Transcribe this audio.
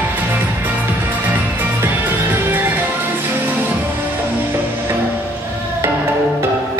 (no speech)